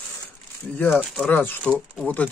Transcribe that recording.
Я рад, что вот эти